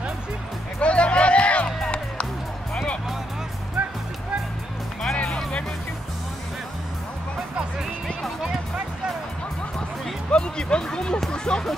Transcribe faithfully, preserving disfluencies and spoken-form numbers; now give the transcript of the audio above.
É gol da amarelo! Parou. Amarelinho, dois minutinhos. Vamos, Gui, vamos, vamos, força.